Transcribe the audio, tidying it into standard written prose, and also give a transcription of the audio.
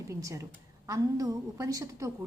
అనిపించారు. అందు ఉపనిషత్తుతో.